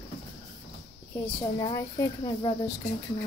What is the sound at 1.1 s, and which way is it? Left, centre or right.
Speech, centre.